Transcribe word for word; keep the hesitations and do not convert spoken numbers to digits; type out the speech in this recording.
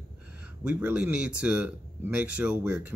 We really need to make sure we're